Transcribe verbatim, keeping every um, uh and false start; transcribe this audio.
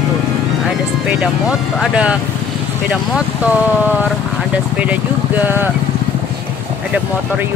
Tuh, ada sepeda motor, ada sepeda motor, ada sepeda juga, ada motor.